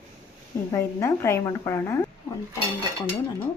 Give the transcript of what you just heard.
ಈಗ ಇದನ್ನ ಫ್ರೈ ಮಾಡ್ಕೊಳ್ಳೋಣ. ಒಂದು ಪ್ಯಾನ್ ಹಾಕ್ಕೊಂಡು ನಾನು.